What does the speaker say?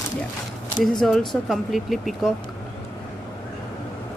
Yeah, this is also completely peacock.